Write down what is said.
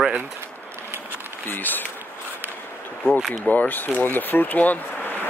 Brand these two protein bars, the one the fruit one.